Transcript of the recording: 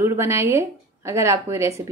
बनाइए। अगर आपको ये रेसिपी।